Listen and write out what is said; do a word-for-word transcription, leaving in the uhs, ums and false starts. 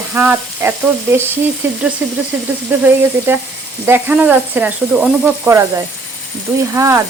হাত এত বেশি ছিদ্র ছিদ্র ছিদ্র ছিদ্র হয়ে গেছে, এটা দেখানো যাচ্ছে না, শুধু অনুভব করা যায়। দুই হাত।